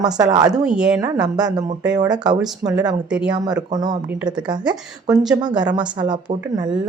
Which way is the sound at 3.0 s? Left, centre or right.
Centre.